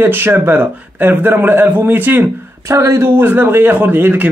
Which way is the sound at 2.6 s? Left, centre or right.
Right.